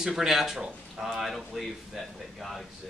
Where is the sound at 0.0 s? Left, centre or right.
Centre.